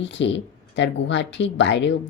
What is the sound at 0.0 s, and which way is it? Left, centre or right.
Speech, left.